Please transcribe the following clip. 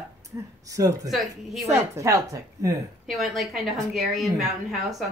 Celtic. So he went Celtic. Yeah. He went like kind of Hungarian mountain house on.